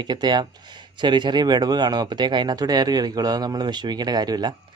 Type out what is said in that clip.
ആ ചെറിയ ചെറിയ വിടവ് കാണും, അപ്പോഴത്തേക്ക് അതിനകത്തൂടെ എയർ കയറിക്കോളും. അത് നമ്മൾ വിഷമിക്കേണ്ട കാര്യമില്ല.